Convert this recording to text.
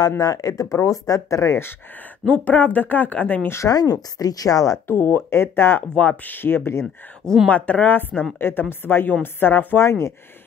Она, это просто трэш. Ну, правда, как она Мишаню встречала, то это вообще, блин, в матрасном этом своем сарафане.